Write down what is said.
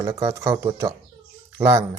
แล้วก็เข้าตัวเจาะ ล่าง